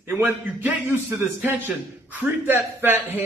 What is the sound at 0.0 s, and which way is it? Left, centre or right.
Speech, right.